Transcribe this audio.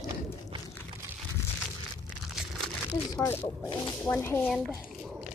This is hard to open with one hand.